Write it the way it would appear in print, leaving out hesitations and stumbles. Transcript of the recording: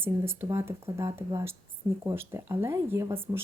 Інвестувати, вкладати власні кошти, але є у вас можливість.